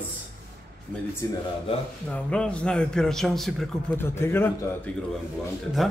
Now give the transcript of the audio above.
Medicine rada. Dobro, znaju Piroćanci preko puta Tigra. Preko puta Tigrove ambulante, Da.